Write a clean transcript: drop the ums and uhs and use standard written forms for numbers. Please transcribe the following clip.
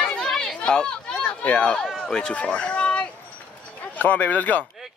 Out. Yeah, out. Way too far. Come on, baby, let's go.